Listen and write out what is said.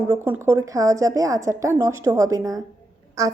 সংরক্ষণ করে খাওয়া যাবে, আচারটা নষ্ট হবে না।